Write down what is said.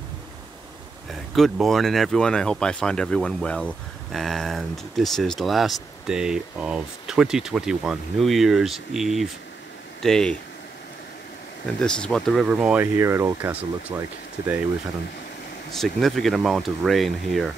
Good morning, everyone. I hope I find everyone well. And this is the last day of 2021, New Year's Eve day. And this is what the River Moy here at Oldcastle looks like today. We've had a significant amount of rain here.